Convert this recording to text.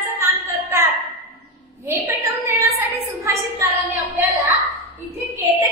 काम करतात. हे पटवून देण्यासाठी सुभाषितकाराने आपल्याला इथे केतकी.